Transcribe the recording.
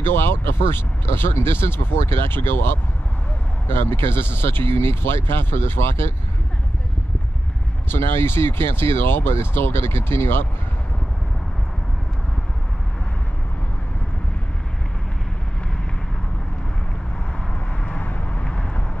Go out a certain distance before it could actually go up, because this is such a unique flight path for this rocket. So now you see you can't see it at all, but it's still going to continue up.